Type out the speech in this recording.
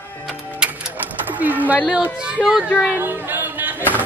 These my little children.